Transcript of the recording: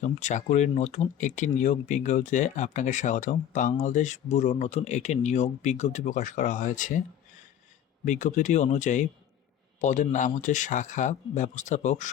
চাকুরির নতুন একটি নিয়োগ বিজ্ঞপ্তিতে আপনাকে স্বাগতম। বাংলাদেশ ব্যুরো নতুন একটি নিয়োগ বিজ্ঞপ্তি প্রকাশ করা হয়েছে। বিজ্ঞপ্তিটি অনুযায়ী পদের নাম হচ্ছে শাখা ব্যবস্থাপক।